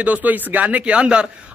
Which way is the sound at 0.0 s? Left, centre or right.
Right.